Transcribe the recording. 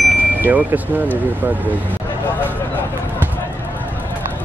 یوه کس نه، ډېر پات دی.